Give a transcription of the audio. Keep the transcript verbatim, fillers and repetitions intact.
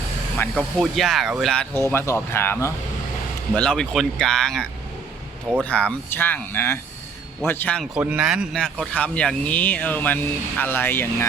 มันก็พูดยากอะเวลาโทรมาสอบถามเนาะ เหมือนเราเป็นคนกลางอะ โทรถามช่างนะ ว่าช่างคนนั้นนะเขาทำอย่างนี้เออมันอะไรยังไง